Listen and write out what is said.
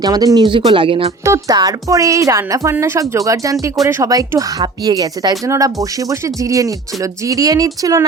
আমাদের মিউজিকও লাগে না। তো তারপরে এই রান্না ফান্না সব জোগাড়জান্তি করে সবাই একটু হাঁপিয়ে গেছে, তাই জন্য ওরা বসে বসে জিরিয়ে নিচ্ছিল। জিরিয়ে নিচ্ছিল না।